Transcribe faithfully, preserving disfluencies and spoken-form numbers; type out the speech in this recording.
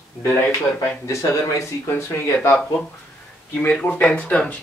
Derive कर पाए। जैसे अगर मैं इस सीक्वेंस में ही कहता आपको कि मेरे को टेंथ टर्म चाहिए।